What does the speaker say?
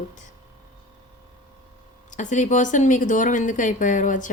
అసలు ఈ పర్సన్ మీకు దూరం ఎందుకు అయిపోయారు అది.